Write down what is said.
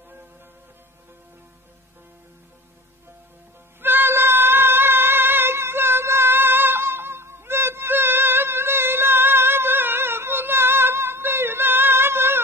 Felek sana nettim neyledim ulan neyledim.